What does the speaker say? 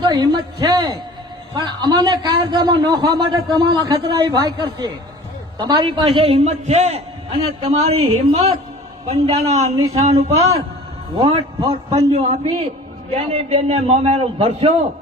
તો હિંમત છે, પણ અમને કાયદામાં નોખવા માટે તમામ અખતરા ભાઈ કરશે. તમારી પાસે હિંમત છે અને તમારી હિંમત પંજાના નિશાન ઉપર વોટ ફોર પંજો આપી બેને બેને મોમેરું ભરશો.